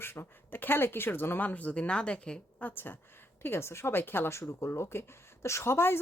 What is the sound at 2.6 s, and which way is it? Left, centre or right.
A woman's voice, left.